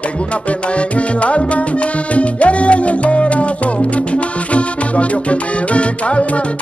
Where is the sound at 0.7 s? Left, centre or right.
Left.